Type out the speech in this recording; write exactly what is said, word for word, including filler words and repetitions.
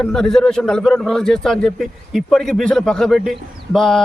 Reservation నలభై రెండు percent చేస్తా అని చెప్పి ఇప్పటికీ బీసీలు పక్కపెట్టి బా.